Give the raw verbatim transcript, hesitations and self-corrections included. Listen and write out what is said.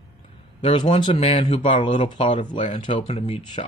There was once a man who bought a little plot of land to open a meat shop.